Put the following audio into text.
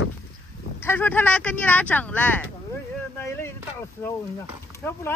他说他来跟你俩整来。那一类的大石头，你看，要不来。